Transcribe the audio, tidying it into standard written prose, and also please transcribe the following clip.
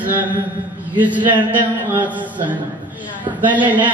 Yuzlardan ozsin. Bolalar.